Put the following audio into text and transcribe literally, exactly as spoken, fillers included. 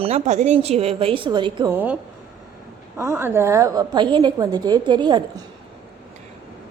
பதினஞ்சு வயசு வரைக்கும் அந்த பையனுக்கு வந்துட்டு தெரியாது.